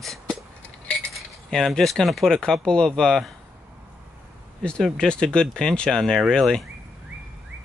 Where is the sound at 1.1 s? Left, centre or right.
Centre.